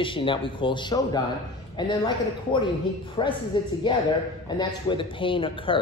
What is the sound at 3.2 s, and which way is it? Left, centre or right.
A man's voice, centre.